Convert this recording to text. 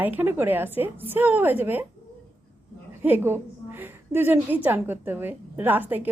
পায়খানা করে আসে সেও হয়ে যাবে হেগো, দুজনকেই চান করতে হবে। রাস্তায় কেউ।